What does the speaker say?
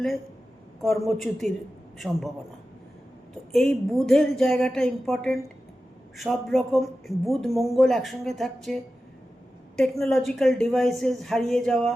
কর্মচ্যুতির সম্ভাবনা। তো এই বুধের জায়গাটা ইম্পর্টেন্ট। সব রকম বুধ মঙ্গল একসঙ্গে থাকছে, টেকনোলজিক্যাল ডিভাইসেস হারিয়ে যাওয়া।